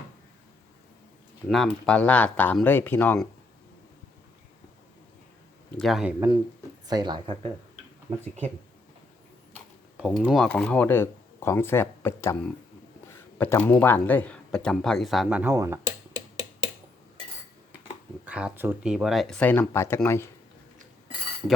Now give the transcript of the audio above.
น้ำปลาร้าตามเลยพี่น้อง อย่าให้มันใส่หลายคักเด้อ มันสิเค็ม ผงนัวของเฮาเด้อ ของแซ่บประจำหมู่บ้านเลย ประจำภาคอีสานบ้านเฮาหั่นล่ะ ขาดสูตรนี้บ่ได้ ใส่น้ำปลาจักหน่อย